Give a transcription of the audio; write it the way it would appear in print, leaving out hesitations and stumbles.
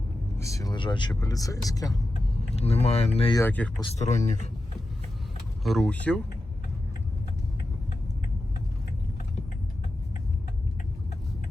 Всі лежачі поліцейські. Немає ніяких посторонніх рухів.